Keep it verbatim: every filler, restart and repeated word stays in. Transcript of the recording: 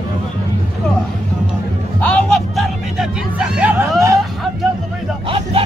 ها هو في الدار البيضاء تنسخ، يلا. حتى البيضاء.